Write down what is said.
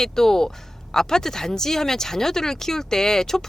또 아파트 단지 하면 자녀들을 키울 때.